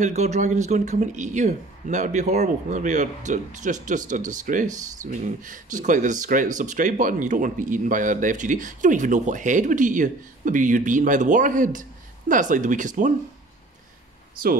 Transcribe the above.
God Dragon is going to come and eat you, and that would be horrible. That would be just a disgrace. I mean, just click the subscribe button. You don't want to be eaten by an FGD. You don't even know what head would eat you. Maybe you'd be eaten by the waterhead. That's like the weakest one. So.